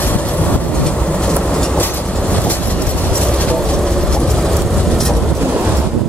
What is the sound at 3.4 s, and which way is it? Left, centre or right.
Vehicle, left.